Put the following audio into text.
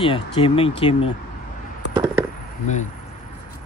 Chim, mấy con chim nè. Mê.